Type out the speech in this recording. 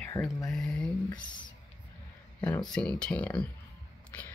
Her legs. I don't see any tan.